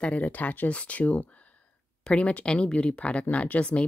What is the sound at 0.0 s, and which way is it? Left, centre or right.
Speech, left.